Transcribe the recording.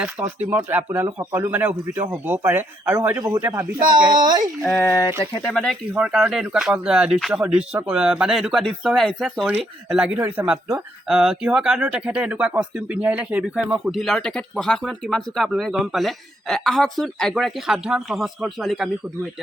কষ্টিউমত আপোনালোক সকলো মানে অভিভূত হ'বও পাৰে আৰু হয়তো বহুতে ভাবিছে চাগে তেখেতে মানে কিহৰ কাৰণে এনেকুৱা দৃশ্য মানে এনেকুৱা দৃশ্য হৈ আহিছে। চৰি, লাগি ধৰিছে মাতটো। কিহৰ কাৰণে তেখেতে এনেকুৱা কষ্টিউম পিন্ধি আহিলে, সেই বিষয়ে মই সুধিলোঁ আৰু তেখেত পঢ়া শুনাত কিমান চোকা আপোনালোকে গম পালে। আহকচোন, এগৰাকী সাধাৰণ সহজ সৰল ছোৱালীক আমি সুধো এতিয়া।